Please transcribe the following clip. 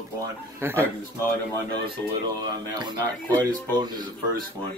One. I can smell it in my nose a little on that one. Not quite as potent as the first one.